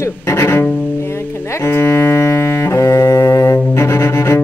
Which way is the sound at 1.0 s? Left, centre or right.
Left.